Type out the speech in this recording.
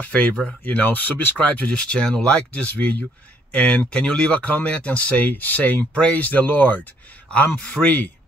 Favor, you know, subscribe to this channel, like this video, and can you leave a comment and saying, praise the Lord, I'm free.